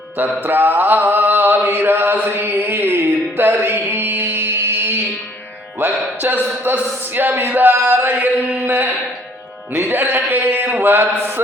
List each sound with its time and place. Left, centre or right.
0.4 s mantra: right
2.2 s music: right
5.8 s speech: right
6.7 s mantra: right